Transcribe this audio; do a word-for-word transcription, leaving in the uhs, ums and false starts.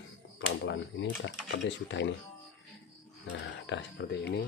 Pelan-pelan. Ini udah seperti sudah ini. Nah, udah seperti ini.